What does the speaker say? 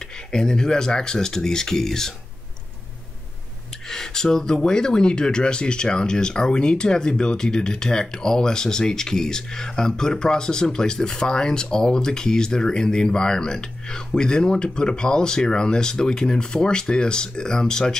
And then who has access to these keys? So the way that we need to address these challenges are we need to have the ability to detect all SSH keys, put a process in place that finds all of the keys that are in the environment. We then want to put a policy around this so that we can enforce this such